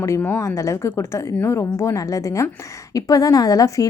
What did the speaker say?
முடியுமோ அந்த அளவுக்கு கொடுத்தா இன்னும் ரொம்ப நல்லதுங்க. இப்போ தான் நான் அதெல்லாம் ஃபீல்.